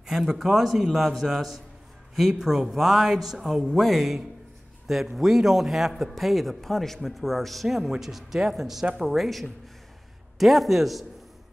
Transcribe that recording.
And because He loves us, He provides a way that we don't have to pay the punishment for our sin, which is death and separation. Death is